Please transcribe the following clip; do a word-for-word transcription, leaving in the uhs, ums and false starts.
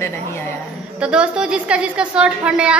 नहीं आया है। तो दोस्तों जिसका जिसका शॉर्ट फंड आया।